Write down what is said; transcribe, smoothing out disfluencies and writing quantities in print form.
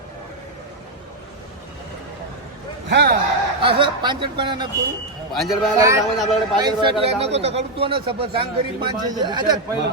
हा, असं पांचटपणा नको करू. 5 रुपये सामान आपल्याकडे, 5 रुपये. 65 नको तर कडू तो ना सफर सांग, गरीब माणसे आता.